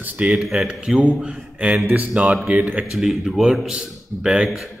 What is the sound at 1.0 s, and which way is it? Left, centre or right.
Speech, right.